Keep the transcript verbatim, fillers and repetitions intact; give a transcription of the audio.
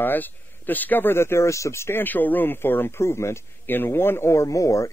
Discover that there is substantial room for improvement in one or more.